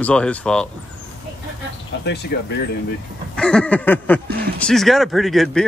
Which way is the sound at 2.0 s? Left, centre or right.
Left.